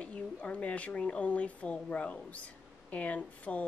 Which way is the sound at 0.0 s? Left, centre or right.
Centre.